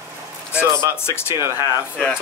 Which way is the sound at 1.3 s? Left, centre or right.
Right.